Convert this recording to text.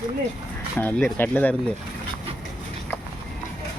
ಅಲ್ಲೇರು ಕಡಲೆದಾರ.